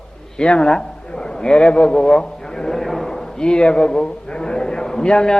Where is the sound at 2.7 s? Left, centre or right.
Centre.